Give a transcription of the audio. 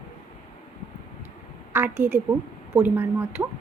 আর দিয়ে দেব পরিমাণ মতো।